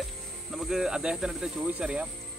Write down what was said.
നമുക്ക് അദ്ദേഹത്തിനടുത്ത് ചോദിച്ചറിയാം.